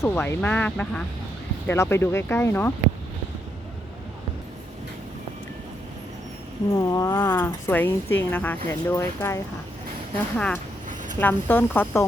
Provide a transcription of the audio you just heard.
สวยมากนะคะ เดี๋ยวเราไปดูใกล้ๆเนาะ งอสวยจริงๆนะคะ เดี๋ยวดูใกล้ๆค่ะแล้วค่ะ ลำต้นเขาตรง